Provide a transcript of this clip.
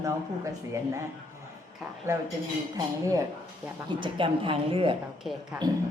น้องผู้เกษียณนะ ค่ะ เราจะมีทางเลือก อย่าบัง กิจกรรมทางเลือก โอเคค่ะ